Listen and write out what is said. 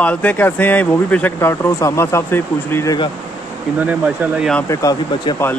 पालते कैसे हैं वो भी बेशक डॉक्टर उसामा साहब से ही पूछ लीजिएगा। इन्होंने माशाल्लाह यहाँ पे काफ़ी बच्चे पाले।